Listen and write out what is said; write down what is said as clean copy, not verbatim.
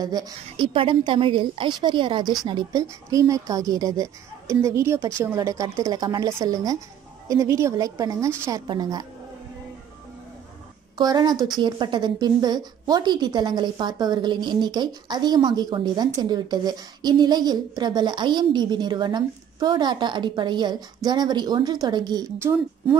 இப்படம் தமிழில் ஐஸ்வர்யா ராஜேஷ் நடிப்பில் ரீமேக் ஆகிறது. இந்த வீடியோ பற்றி உங்களோட கருத்துக்களை கமெண்ட்ல சொல்லுங்க. இந்த வீடியோவை லைக் பண்ணுங்க, ஷேர் பண்ணுங்க. கொரோனா தொற்று ஏற்பட்டதன் பின்பு OTT தளங்களை பார்ப்பவர்களின் எண்ணிக்கை அதிகமாகிக் கொண்டேதான் சென்றுவிட்டது. இந்நிலையில் பிரபல IMDb நிறுவனம் ப்ரோ டாட்டா அடிப்படையில் ஜனவரி 1 தொடங்கி ஜூன்